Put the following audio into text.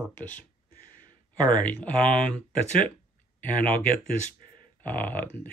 Purpose. Alrighty, that's it. And I'll get this